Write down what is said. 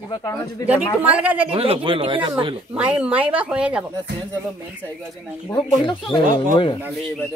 যদি তোমালোকে যদি বেজীটো দি পিনে মাৰিবা, হৈয়ে যাব।